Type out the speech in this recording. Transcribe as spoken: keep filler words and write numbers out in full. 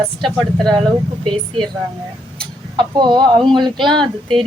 கஷ்டப்படுத்துகிற அளவுக்கு பேசிடுறாங்க. அப்போது அவங்களுக்குலாம் அது தெரியும்.